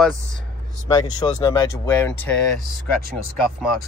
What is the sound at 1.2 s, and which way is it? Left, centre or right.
Speech, centre.